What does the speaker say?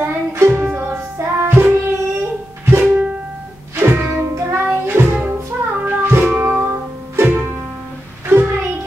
นอันสดใส ห่างไกลยังเฝ้ารอ ใกล้